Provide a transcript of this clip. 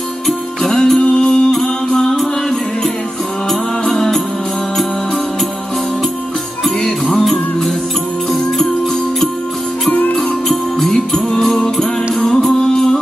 ચલો હમારે સાથ, એ રામ રસ મીઠો ઘણો.